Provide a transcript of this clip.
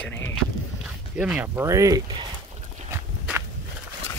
Give me a break.